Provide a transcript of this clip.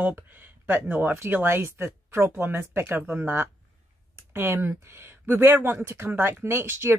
But no, I've realised the problem is bigger than that. We were wanting to come back next year.